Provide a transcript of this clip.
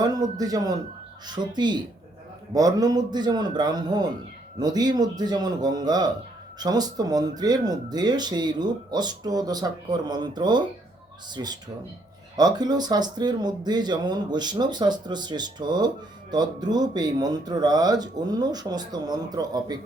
মধ্যে যেমন সতী, বর্ণ মধ্যে যেমন ব্রাহ্মণ, নদীর মধ্যে যেমন গঙ্গা, সমস্ত মন্ত্রের মধ্যে সেই রূপ অষ্টদশাক্ষর মন্ত্র শ্রেষ্ঠ। অখিল শাস্ত্রের মধ্যে যেমন বৈষ্ণব শাস্ত্র শ্রেষ্ঠ, তদ্রূপ এই মন্ত্ররাজ অন্য সমস্ত মন্ত্র অপেক্ষা।